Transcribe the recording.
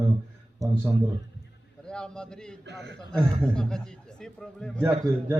Пан Шандор. Реал Мадрид, Арсенал, что хотите. Всі проблеми. Дякую, дякую.